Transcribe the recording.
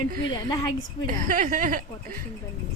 পইরা না হাগিস পইরা কথা শুনবেন।